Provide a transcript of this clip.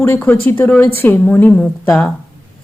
খচিত রয়েছে মণিমুক্তা।